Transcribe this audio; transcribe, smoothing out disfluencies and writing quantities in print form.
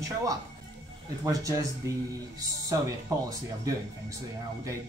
Show up. It was just the Soviet policy of doing things. You know, they